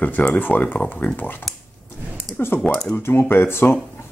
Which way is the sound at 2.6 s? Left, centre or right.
Centre.